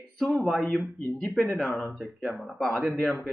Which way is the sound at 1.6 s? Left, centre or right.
Left.